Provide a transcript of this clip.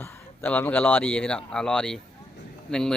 แต่ว่ามันก็รอดีพี่น้องเอารอดี